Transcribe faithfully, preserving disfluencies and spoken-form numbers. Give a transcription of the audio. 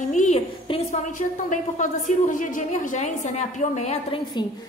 Principalmente também por causa da cirurgia de emergência, né, a piometra, enfim.